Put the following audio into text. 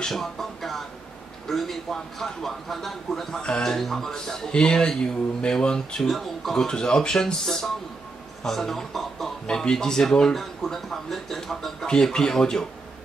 And here you may want to go to the options and maybe disable PAP audio.